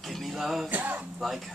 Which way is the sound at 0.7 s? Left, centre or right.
Right.